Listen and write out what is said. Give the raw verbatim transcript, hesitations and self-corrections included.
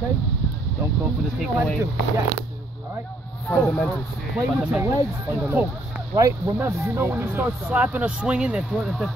Okay? Don't go for the takeaway. Yes. All right. Fundamentals. Play with your legs and poke. Right? Remember, you know when you start slapping or swinging, if, if the